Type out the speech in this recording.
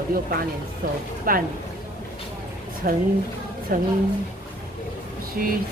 1968年首办城区。